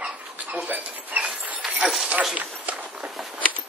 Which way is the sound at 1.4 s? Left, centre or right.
Right.